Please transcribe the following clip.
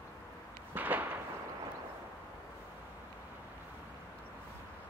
(no speech)